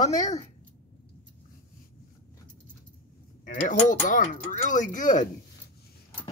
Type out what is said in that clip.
On there, and it holds on really good.